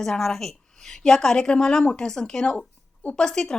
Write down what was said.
जाणार आहे. या कार्यक्रमाला मोठ्या संख्येनं उपस्थित.